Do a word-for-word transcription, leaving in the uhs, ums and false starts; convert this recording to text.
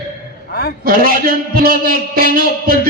राजन पुलाचा टांगा पलटी.